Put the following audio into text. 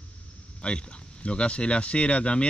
Ahí está. Lo que hace la cera también.